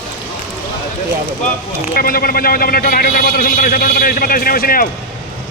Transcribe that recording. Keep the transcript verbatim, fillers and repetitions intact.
પંચાવન પંચાવન પંચાવન અઠ્ઠાવન સાઠ બોતેર ચુમ્મોતેર સત્તર એંસી પચાસ નેવું નેવું.